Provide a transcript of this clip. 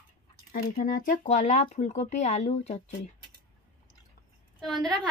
আর এখানে আছে কলা, ফুলকপি, আলু চচ্চড়ি। তো বন্ধুরা।